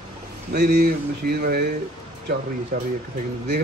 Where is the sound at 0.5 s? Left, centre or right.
Right.